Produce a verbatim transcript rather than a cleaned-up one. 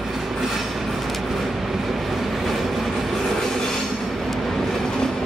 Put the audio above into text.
(no speech)